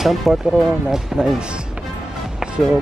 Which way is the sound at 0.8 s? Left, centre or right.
Centre.